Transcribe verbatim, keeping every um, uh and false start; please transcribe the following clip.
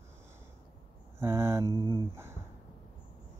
And.